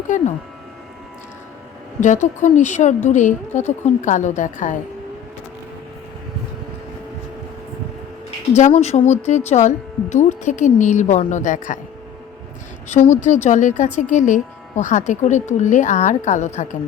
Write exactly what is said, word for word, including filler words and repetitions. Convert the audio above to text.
কেন? যতক্ষণ ঈশ্বর দূরে ততক্ষণ কালো দেখায়। যেমন সমুদ্রের জল দূর থেকে নীল বর্ণ দেখায়, সমুদ্রের জলের কাছে গেলে ও হাতে করে তুললে আর কালো থাকে না।